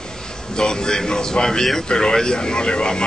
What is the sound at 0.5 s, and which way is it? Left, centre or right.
Speech, left.